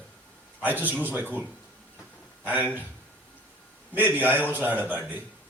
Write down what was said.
I just lose my cool. And maybe I also had a bad day.